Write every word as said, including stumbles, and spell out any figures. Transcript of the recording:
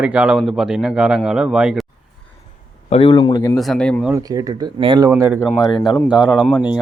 காலை வந்து பார்த்திங்கன்னா காராங்காலை வாய். பதிவில் உங்களுக்கு எந்த சந்தேகம் இருந்தாலும் கேட்டுட்டு நேரில் வந்து எடுக்கிற மாதிரி இருந்தாலும் தாராளமாக நீங்கள்.